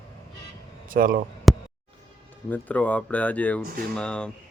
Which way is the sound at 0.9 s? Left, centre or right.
Right.